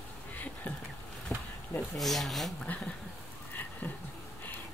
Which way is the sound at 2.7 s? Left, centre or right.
Left.